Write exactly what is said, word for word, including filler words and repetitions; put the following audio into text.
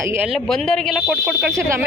ಎಲ್ಲ ಬಂದವರಿಗೆಲ್ಲ ಕೊಟ್ಟು ಕೊಟ್ಟು ಕಳ್ಸಿರ್. ನಮಗೆ.